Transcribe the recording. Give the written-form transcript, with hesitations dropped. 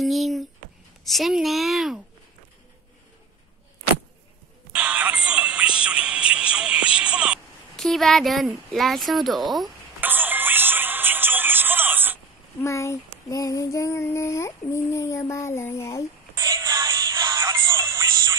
Nhiên xem nào. Khi ba đình là xô đổ. Mày để cho anh hết đi như ba lời vậy.